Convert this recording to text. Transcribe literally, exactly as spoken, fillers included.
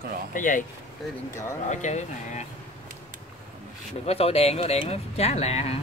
Có rõ. Cái gì? Cái điện trở. Rõ chứ nè. Đừng có soi đèn, có đèn nó chá lạ hả?